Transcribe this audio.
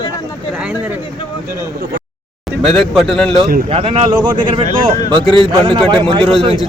మెదక్ పట్టణంలో బక్రీద్ పండుగ కంటే ముందు రోజు నుంచి.